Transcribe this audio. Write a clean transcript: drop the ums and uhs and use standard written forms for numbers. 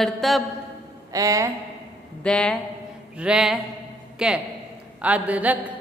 करतब, ए, the, र, क, अदरक।